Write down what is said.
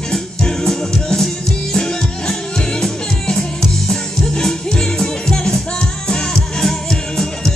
'Cause you need a man. I need a man who can keep me satisfied.